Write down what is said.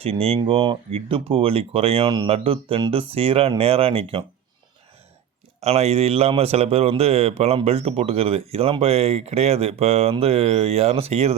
நீங்கும், இடுப்பு வலி குறையும், நடுத்தண்டு சீராக நேராக நிற்கும். ஆனால் இது இல்லாமல் சில பேர் வந்து இப்போல்லாம் பெல்ட்டு போட்டுக்கிறது இதெல்லாம் இப்போ கிடையாது. இப்போ வந்து யாரும் செய்கிறது.